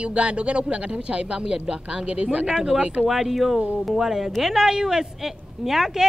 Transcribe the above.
Uganda, ogenda okulaba nga tebukyayivaamu yadde akangereza. Munnange waffe waliyo omuwala yagenda USA myaka.